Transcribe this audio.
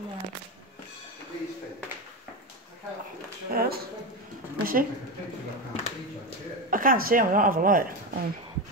Yes. You see? I can't see him, I don't have a light.